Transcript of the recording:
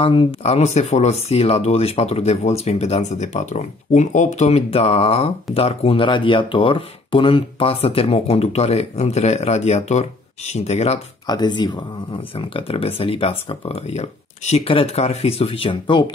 A nu se folosi la 24 de volți pe impedanță de 4 ohmi. Un 8 ohmi, da, dar cu un radiator, punând pastă termoconductoare între radiator și integrat, adezivă, înseamnă că trebuie să lipească pe el. Și cred că ar fi suficient. Pe 8